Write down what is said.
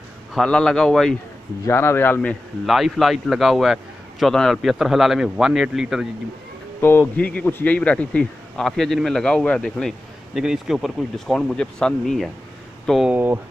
हाला लगा हुआ है 11 रियाल में, लाइफ लाइट लगा हुआ है 14 रियाल 75 हलाले में 18 लीटर जी। तो घी की कुछ यही वैरायटी थी, आफिया जिनमें लगा हुआ है देख लें, लेकिन इसके ऊपर कुछ डिस्काउंट मुझे पसंद नहीं है। तो।